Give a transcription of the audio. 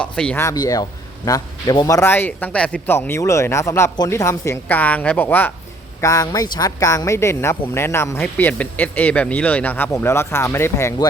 45 BL นะเดี๋ยวผมมาไล่ตั้งแต่ 12 นิ้วเลยนะสำหรับคนที่ทำเสียงกลางใครบอกว่ากลางไม่ชัดกลางไม่เด่นนะ ผมแนะนำให้เปลี่ยนเป็น SA แบบนี้เลยนะครับผมแล้วราคาไม่ได้แพงด้วย